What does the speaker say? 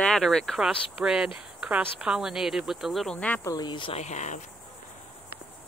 That or it crossbred, cross-pollinated with the little Napoles I have.